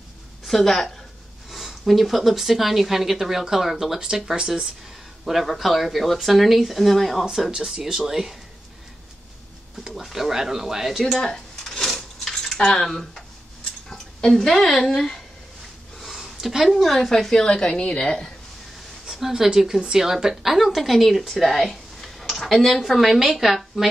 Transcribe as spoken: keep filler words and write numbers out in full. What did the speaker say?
so that when you put lipstick on, you kind of get the real color of the lipstick versus whatever color of your lips underneath. And then I also just usually put the leftover. I don't know why I do that. Um, and then, depending on if I feel like I need it, sometimes I do concealer, but I don't think I need it today. And then for my makeup, my